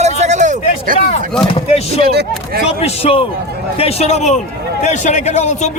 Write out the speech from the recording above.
2300, 2400, 2300 double, 2300 রেখে double 24।